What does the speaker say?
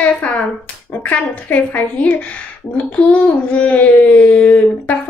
Enfin, mon crâne est très fragile. Du coup, parfois.